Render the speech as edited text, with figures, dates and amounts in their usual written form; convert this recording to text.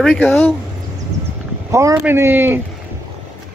There we go. Harmony.